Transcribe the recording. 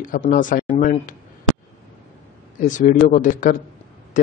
अपना असाइनमेंट इस वीडियो को देखकर।